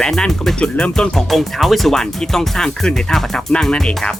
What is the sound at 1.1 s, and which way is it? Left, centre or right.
Speech, centre.